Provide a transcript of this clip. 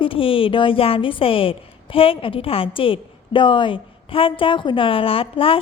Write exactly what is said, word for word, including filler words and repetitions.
พิธีโดยญาณวิเศษ เพ่งอธิษฐานจิต โดยท่านเจ้าคุณนรรัตน์ราช